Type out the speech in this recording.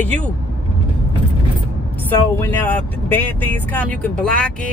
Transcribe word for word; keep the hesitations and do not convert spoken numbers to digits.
You. So when uh, bad things come, you can block it.